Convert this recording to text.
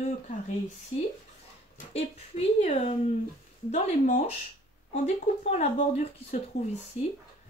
Deux carrés ici. Et puis, dans les manches, en découpant la bordure qui se trouve ici,